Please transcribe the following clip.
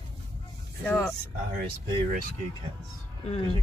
So It's RSP Rescue Cats.